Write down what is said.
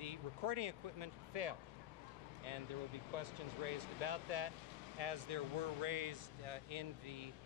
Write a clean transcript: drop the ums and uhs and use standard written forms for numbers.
The recording equipment failed, and there will be questions raised about that, as there were raised in the